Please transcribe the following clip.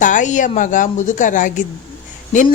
ತಾಯಿಯ ಮಗ ಮುದುಕರಾಗಿ. ನಿನ್ನ.